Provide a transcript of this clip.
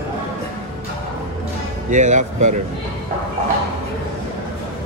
Yeah, that's better.